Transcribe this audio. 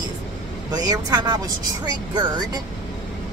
But every time I was triggered,